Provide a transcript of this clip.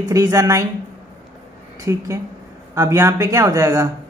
3 ज़ा 9, ठीक है। अब यहाँ पे क्या हो जाएगा?